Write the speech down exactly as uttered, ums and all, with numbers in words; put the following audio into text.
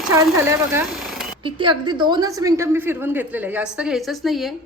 छान झालंय बघा. किती अगदी दोनच मिनिटं मी फिरवून घेतलेलं आहे, जास्त घ्यायचंच नाहीये.